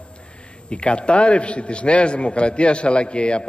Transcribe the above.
Η κατάρρευση της Νέας Δημοκρατίας αλλά και η